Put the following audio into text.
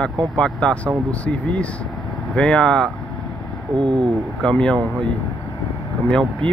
A compactação do serviço, vem o caminhão aí, caminhão pipa.